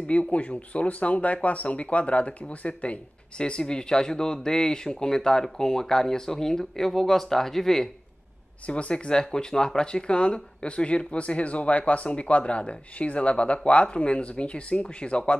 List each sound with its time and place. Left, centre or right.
0.0 s speech: left; by 7.9 s centre
8.6 s speech: left